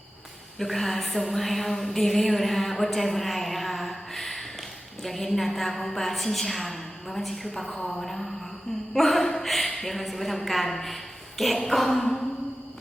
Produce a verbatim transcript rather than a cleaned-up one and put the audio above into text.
ลูกค้าส่งมาให้เรารีวิวนะคะอดใจบ่ได้นะคะ อยากเห็นหน้าตาของปลาชิงชางว่ามันสิคือปลาคอเนาะ เดี๋ยวเราจะมาทำการแกะกล่อง